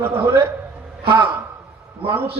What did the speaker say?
তাহলে? হ্যাঁ, মানুষ।